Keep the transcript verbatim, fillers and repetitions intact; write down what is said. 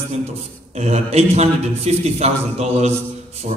Of uh, eight hundred fifty thousand dollars for.